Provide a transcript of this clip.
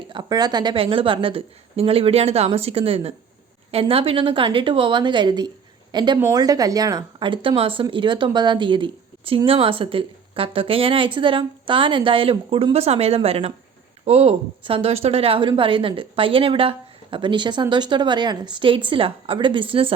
അപ്പോഴാ തന്റെ പെങ്ങൾ പറഞ്ഞത് നിങ്ങൾ ഇവിടെയാണ് താമസിക്കുന്നതെന്ന്. എന്നാ പിന്നൊന്ന് കണ്ടിട്ട് പോവാന്ന് കരുതി. എന്റെ മോളുടെ കല്യാണം അടുത്ത മാസം 29-ാം തീയതി, ചിങ്ങമാസത്തിൽ. കത്തൊക്കെ ഞാൻ അയച്ചു തരാം. താൻ എന്തായാലും കുടുംബസമേതം വരണം. ഓ, സന്തോഷത്തോടെ രാഹുലും പറയുന്നുണ്ട്. പയ്യൻ എവിടാ? അപ്പം നിഷ സന്തോഷത്തോടെ പറയാണ്, സ്റ്റേറ്റ്സിലാ, അവിടെ ബിസിനസ്സാ.